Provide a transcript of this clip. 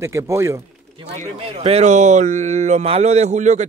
Que pollo. Pero lo malo de Julio que